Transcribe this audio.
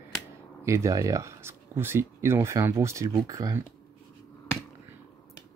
Et derrière, ce coup-ci, ils ont fait un bon steelbook quand même.